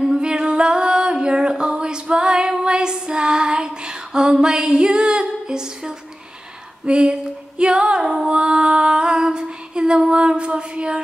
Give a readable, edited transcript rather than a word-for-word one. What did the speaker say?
With love, you're always by my side. All my youth is filled with your warmth, in the warmth of your.